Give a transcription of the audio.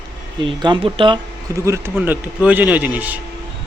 এই গামবুটটা খুবই গুরুত্বপূর্ণ একটি প্রয়োজনীয় জিনিস।